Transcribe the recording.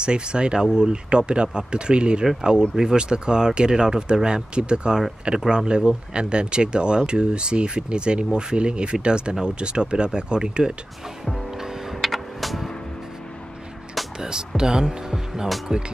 Safe side, I will top it up to 3 liter. I would reverse the car, get it out of the ramp, keep the car at a ground level, and then check the oil to see if it needs any more filling. If it does, then I would just top it up according to it. That's done. Now I'll quickly